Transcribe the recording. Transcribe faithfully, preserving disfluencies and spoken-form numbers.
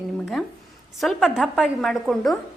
ನಿಮ್ಗೆ. ಸ್ವಲ್ಪ ದಪ್ಪಾಗಿ ಮಾಡಿಕೊಂಡು.